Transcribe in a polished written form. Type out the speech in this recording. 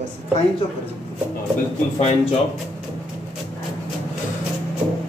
Fine chop कर सकते हैं। हाँ, बिल्कुल फाइन चॉप।